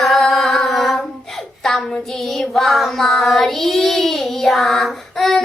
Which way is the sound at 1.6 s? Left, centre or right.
Centre.